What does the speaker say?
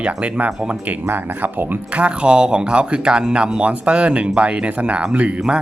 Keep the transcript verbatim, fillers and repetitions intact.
อยากเล่นมากเพราะมันเก่งมากนะครับผม ค่า call ของเขาคือการนำ monster หนึ่งใบในสนามหรือมาก